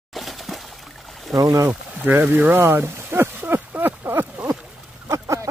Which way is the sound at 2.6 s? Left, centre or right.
Right.